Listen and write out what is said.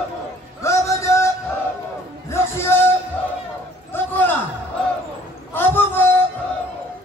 Gabaje, Ryoksiye, Tokola, Abungo.